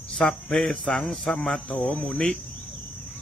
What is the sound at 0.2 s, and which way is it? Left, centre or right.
Speech, centre.